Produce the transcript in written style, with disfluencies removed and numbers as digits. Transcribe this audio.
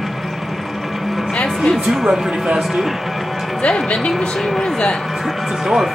Ask You do run pretty fast, dude. Is that a vending machine? What is that? It's a door.